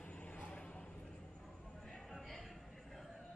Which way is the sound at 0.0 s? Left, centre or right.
Left.